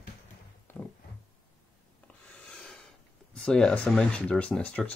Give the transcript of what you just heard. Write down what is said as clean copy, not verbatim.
So yeah, as I mentioned, there's an instruction.